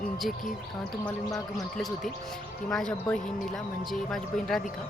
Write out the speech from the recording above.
जे की तुम्हाला मी मागं म्हटलेच होते की माझ्या बहिणीला, म्हणजे माझी बहीण राधिका.